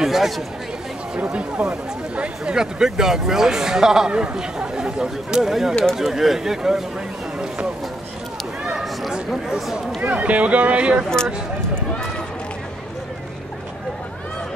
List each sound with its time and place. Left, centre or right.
0.0 s chatter: centre
1.3 s speech: right
8.7 s a sound: centre
9.1 s speech: centre
10.0 s speech: right